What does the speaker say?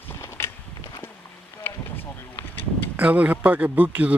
En dan pak ik het boekje.